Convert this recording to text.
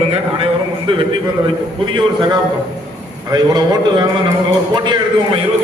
அனைவரும் வந்து வெற்றி பெற வைப்பு புதிய ஒரு சகாப்தம். அதை இவ்வளவு ஓட்டு வாங்கணும், நம்ம ஒரு போட்டியாக எடுத்துக்கோங்களேன்.